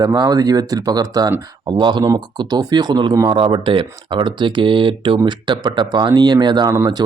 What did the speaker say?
പരമാവധി ജീവിതത്തിൽ പകർത്താൻ അള്ളാഹു നമുക്ക് തൗഫീഖ് നൽകുമാറാവട്ടെ. അവിടത്തേക്ക് ഏറ്റവും ഇഷ്ടപ്പെട്ട പാനീയം ഏതാണെന്ന.